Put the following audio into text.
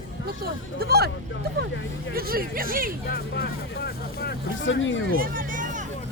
Ну то, давай, давай, біжи, біжи. Присани его.